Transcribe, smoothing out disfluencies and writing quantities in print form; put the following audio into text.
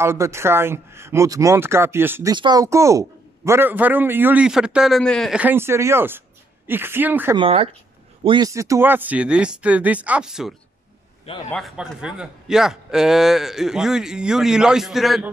Albert Heijn moet mondkapjes. Dit is flauwekul. Waarom jullie vertellen geen serieus? Ik film gemaakt hoe je situatie. Dit is absurd. Ja, dat mag je vinden. Ja, jullie luisteren.